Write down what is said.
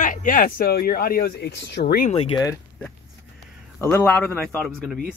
Right, yeah, so your audio is extremely good. A little louder than I thought it was going to be.